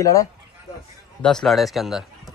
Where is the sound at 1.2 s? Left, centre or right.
Centre.